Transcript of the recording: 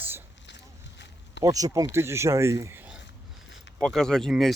Po 3 punkty dzisiaj pokazać im miejsce.